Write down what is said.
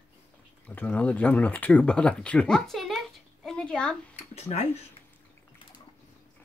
I don't know, the jam's not too bad actually. What's in it? In the jam? It's nice.